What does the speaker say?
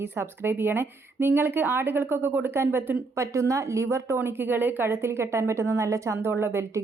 Subscribe ചെയ്യണേ. നിങ്ങൾക്ക് ആടുകൾക്കൊക്കെ കൊടുക്കാൻ പറ്റുന്ന ലിവർ ടോണിക്കുകൾ, കഴുത്തിൽ കെട്ടാൻ പറ്റുന്ന നല്ല ചന്തമുള്ള ബെൽറ്റ്.